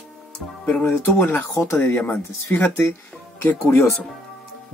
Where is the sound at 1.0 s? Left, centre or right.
Left.